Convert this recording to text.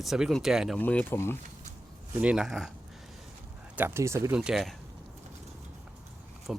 สวิตช์กุญแจเดี๋ยวมือผม อยู่นี่นะอ่ะ จับที่สวิตช์กุญแจ ผม